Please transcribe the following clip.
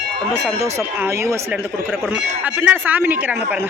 ரொம்ப சந்தோஷம். யூஎஸ்லேருந்து கொடுக்குற குடும்பம். பின்னால் சாமி நிற்கிறாங்க பாருங்கள்.